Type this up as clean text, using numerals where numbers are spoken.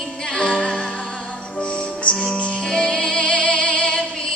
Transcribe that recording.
Now to carry.